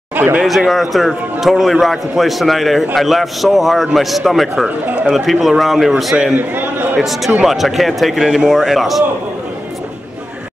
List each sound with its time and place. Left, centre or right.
0.1 s a sound: right
0.4 s a man's voice: centre
4.6 s speech: right
5.1 s a man's voice: centre
6.3 s a man's voice: right
7.0 s a man's voice: centre